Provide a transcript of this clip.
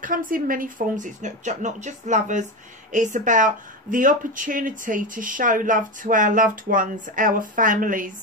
Comes in many forms. It's not just lovers. It's about the opportunity to show love to our loved ones, our families.